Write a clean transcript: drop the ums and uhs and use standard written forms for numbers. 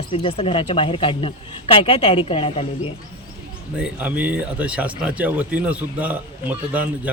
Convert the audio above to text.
जास्तीत जास्त घराच्या बाहेर काढणं, काय काय तयारी करण्यात आलेली आहे? नाही, आम्ही आता शासनाच्या वतीनं सुद्धा मतदान.